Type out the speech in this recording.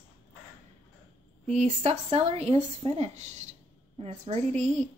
The stuffed celery is finished and it's ready to eat.